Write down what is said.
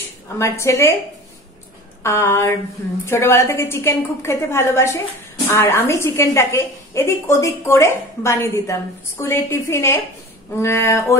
আমার ছেলে আর ছোটবেলা থেকে চিকেন খুব খেতে ভালোবাসে, আর আমি চিকেনটাকে এদিক ওদিক করে বানিয়ে দিতাম স্কুলের টিফিনে। ও।